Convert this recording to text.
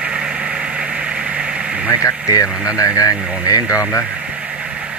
Máy cắt kia là nó đang ngồi nghỉ ăn cơm đó.